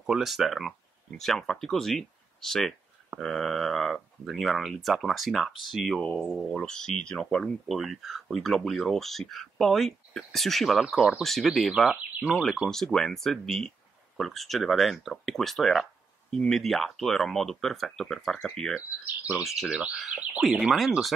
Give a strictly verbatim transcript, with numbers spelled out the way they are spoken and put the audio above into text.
Con l'esterno. Quindi siamo fatti così, se eh, veniva analizzata una sinapsi o, o l'ossigeno o, qualunque, o, i, o i globuli rossi, poi si usciva dal corpo e si vedevano le conseguenze di quello che succedeva dentro, e questo era immediato, era un modo perfetto per far capire quello che succedeva. Qui, rimanendo sempre